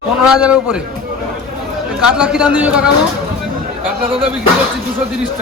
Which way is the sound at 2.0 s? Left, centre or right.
Centre.